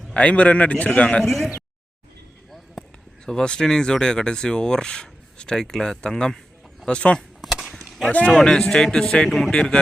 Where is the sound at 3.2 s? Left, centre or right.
Centre.